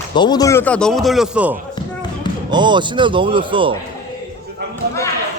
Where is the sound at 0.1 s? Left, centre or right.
Centre.